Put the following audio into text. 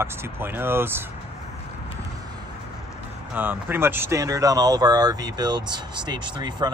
2.0s. Pretty much standard on all of our RV builds. Stage 3 front.